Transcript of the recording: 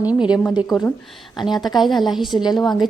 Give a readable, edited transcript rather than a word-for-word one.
आणि मीडियममध्ये करून. आणि आता काय झालं आहे, शिजलेलं वांगं.